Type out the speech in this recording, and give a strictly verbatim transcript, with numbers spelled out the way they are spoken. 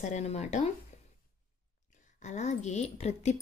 అనమాట. అలాగే ప్రతి.